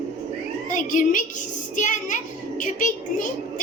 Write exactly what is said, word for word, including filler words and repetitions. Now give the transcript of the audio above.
Girmek isteyenler köpekli.